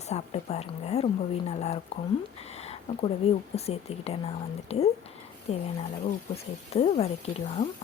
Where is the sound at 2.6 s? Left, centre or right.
Left.